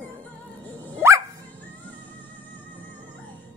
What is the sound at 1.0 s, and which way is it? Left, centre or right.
Dog, centre.